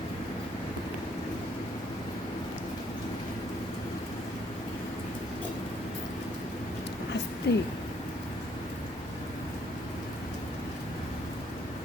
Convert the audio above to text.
আস্তে।